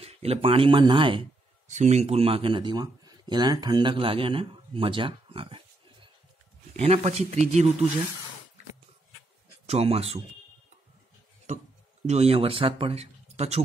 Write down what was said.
એટલે પાણીમાં નાહે સ્વિમિંગ પુલમાં કે નદીમાં, એટલે ઠંડક લાગે અને મજા આવે. એના પછી ત્રીજી ઋતુ છે ચોમાસું. તો જો અહીંયા વરસાદ પડે છે તો.